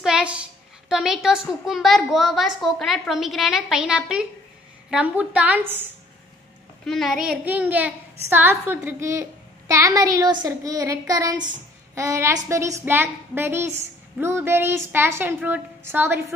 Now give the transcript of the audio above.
Squash, tomatoes, cucumber, guavas, coconut, pomegranate, pineapple, rambutans, இன்னும் நிறைய இருக்குது. இங்கே ஸ்டார் ஃப்ரூட் இருக்குது, டேமரிலோஸ் இருக்குது, red currants, raspberries, blackberries, blueberries, passion fruit, strawberry fruit.